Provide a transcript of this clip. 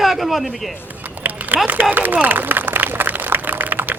ಆಗಲ್ವಾ ನಿಮಗೆ? ನಾಚಿಕೆ ಆಗಲ್ವಾ?